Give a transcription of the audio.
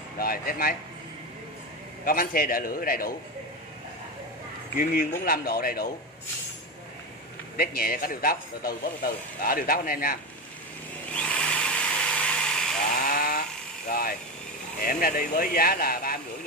Rồi test máy. Có bánh xe để lửa đầy đủ. Nghiêng nghiêng 45 độ đầy đủ. Test nhẹ có điều tốc, từ từ bóp từ từ. Đó, điều tốc anh em nha. Đó, rồi. Em ra đi với giá là 3,5 rưỡi.